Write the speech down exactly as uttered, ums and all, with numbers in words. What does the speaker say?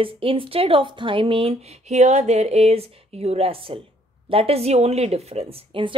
Instead of thymine, here there is uracil. That is the only difference. Instead